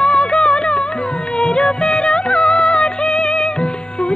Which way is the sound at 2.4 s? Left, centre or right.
Left.